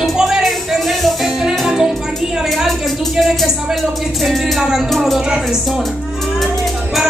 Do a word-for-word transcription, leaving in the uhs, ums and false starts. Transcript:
Poder entender lo que es tener la compañía de alguien, tú tienes que saber lo que es sentir el abandono de otra persona. Para